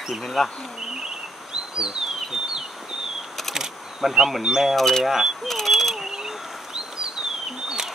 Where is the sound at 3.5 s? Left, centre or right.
Centre.